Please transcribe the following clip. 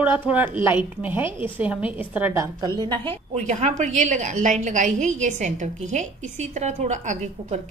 थोड़ा थोड़ा लाइट में है, इसे हमें इस तरह डार्क कर लेना है। और यहाँ पर ये लाइन लगाई है, ये सेंटर की है। इसी तरह थोड़ा आगे को करके।